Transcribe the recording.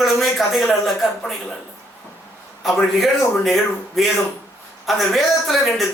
கதைகள் அல்ல, கற்பனைகள் அல்ல. அப்படி நிகழ்ந்த ஒரு நிகழ்வு வேதம். அந்த வேதத்தில் ரெண்டு.